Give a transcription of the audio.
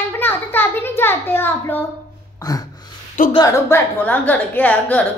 बनाओ तो तभी नहीं जाते हो आप लोग। तो घर बैठो ना, घर क्या है, घर।